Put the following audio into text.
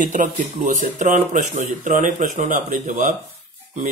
ક્ષેત્ર કેટલું હશે? ત્રણ પ્રશ્નો છે, ત્રણેય પ્રશ્નોના આપણે જવાબ.